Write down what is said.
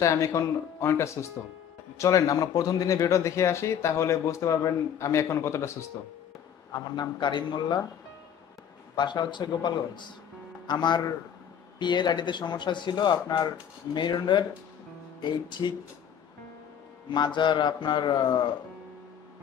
আমি এখন অনেকটা সুস্থ। চলেন আমরা প্রথম দিনে ভিডিওটা দেখে আসি, তাহলে বুঝতে পারবেন আমি এখন কতটা সুস্থ। আমার নাম কারিম মোল্লা, বাসা হচ্ছে গোপালগঞ্জ। আমার পিএলআইডিতে সমস্যা ছিল, আপনার মেরুদণ্ডের এই ঠিক মাজার আপনার।